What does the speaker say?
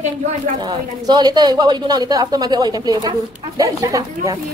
Can draw and do origami. So later, what will you do now? Later after Maghrib, what you can play? You can do. Then you can, yeah.